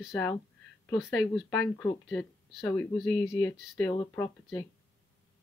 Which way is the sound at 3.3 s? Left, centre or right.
Centre.